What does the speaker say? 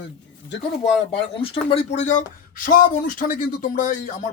যে কোনো অনুষ্ঠান বাড়ি পড়ে যাও, সব অনুষ্ঠানে কিন্তু তোমরা এই আমার।